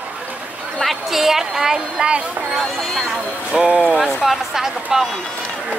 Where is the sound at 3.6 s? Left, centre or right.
Right.